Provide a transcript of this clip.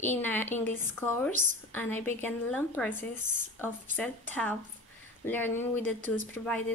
In an English course, and I began a long process of self-taught learning with the tools provided.